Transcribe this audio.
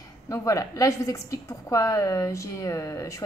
Donc voilà, là je vous explique pourquoi j'ai choisi.